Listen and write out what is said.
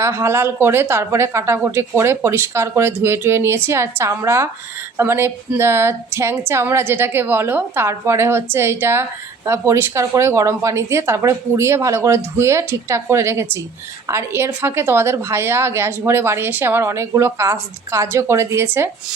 হালাল করে তারপরে কাটাকুটি করে পরিষ্কার করে ধুয়ে টুয়ে নিয়েছি। আর চামড়া মানে ঠ্যাং চামড়া যেটাকে বলো, তারপরে হচ্ছে এইটা পরিষ্কার করে গরম পানি দিয়ে তারপরে পুড়িয়ে ভালো করে ধুয়ে ঠিকঠাক করে রেখেছি। আর এর ফাঁকে তোমাদের ভাইয়া গ্যাস ভরে বাড়ি এসে আমার অনেকগুলো কাজও করে দিয়েছে।